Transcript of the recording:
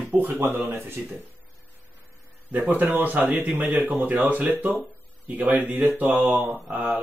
Empuje cuando lo necesite. Después tenemos a Drew Meyer como tirador selecto y que va a ir directo a